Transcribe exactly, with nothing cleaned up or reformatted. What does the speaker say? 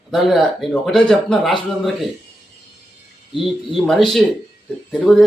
దాని నేను ఒకటే చెప్తున్నా రాష్ట్రలందరికీ, ఈ ఈ మనిషి తెలుగుదేశం.